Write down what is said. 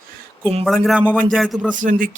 കുമ്പളം ഗ്രാമപഞ്ചായത്ത് പ്രസിഡന്റ്.